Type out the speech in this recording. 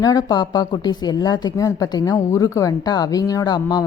என்னோட பாப்பா குட்டீஸ் எல்லாத்துக்குமே வந்து பார்த்திங்கன்னா ஊருக்கு வந்துட்டு அவங்களோட அம்மா.